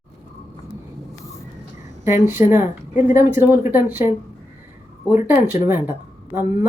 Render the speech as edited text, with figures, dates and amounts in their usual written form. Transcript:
ടെൻഷനാ? എന്തിനാ മിച്ചിയുടെ മോനക്ക് ടെൻഷൻ? ഒരു ടെൻഷനും വേണ്ട. നന്നായി.